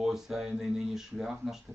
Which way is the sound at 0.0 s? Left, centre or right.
Centre.